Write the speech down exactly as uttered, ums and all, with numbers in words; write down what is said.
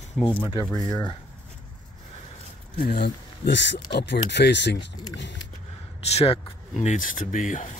Movement every year. And this upward facing check needs to be